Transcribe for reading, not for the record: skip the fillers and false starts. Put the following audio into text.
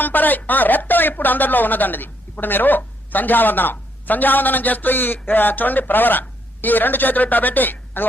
రక్తం ఇప్పుడు అందరిలో ఉన్నదన్నది. ఇప్పుడు మీరు సంధ్యావందనం చేస్తూ ఈ చూడండి ప్రవర, ఈ రెండు చేతులు ఇట్లా పెట్టి అది.